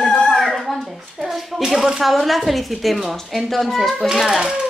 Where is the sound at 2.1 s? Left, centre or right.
Centre.